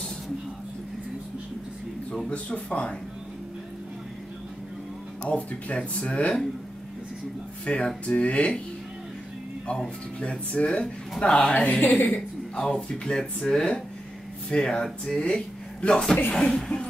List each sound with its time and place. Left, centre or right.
2.2 s speech: left
5.3 s speech: left
7.6 s speech: left
10.5 s speech: left
11.5 s a woman's voice: left
12.1 s speech: centre